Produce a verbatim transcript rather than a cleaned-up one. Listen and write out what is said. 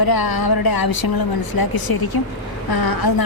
അവർ അവരുടെ ആവശ്യങ്ങൾ മനസ്സിലാക്കി ശരിക്കും അത്.